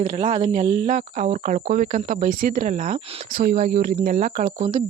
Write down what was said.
ಇದ್ರಲ್ಲ, ಅದನ್ನೆಲ್ಲ ಅವ್ರು ಕಳ್ಕೊಬೇಕಂತ ಬಯಸಿದ್ರಲ್ಲ. ಸೊ ಇವಾಗ ಇವ್ರು ಇದನ್ನೆಲ್ಲ ಕಳ್ಕೊಂಡು.